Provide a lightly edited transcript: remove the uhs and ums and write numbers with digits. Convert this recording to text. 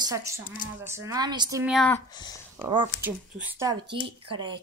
Sad ću samo malo da se namjestim ja. Ovako ću tu staviti i krećemo.